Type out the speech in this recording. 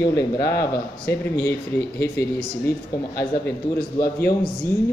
Eu lembrava, sempre me referi a esse livro como As Aventuras do Aviãozinho.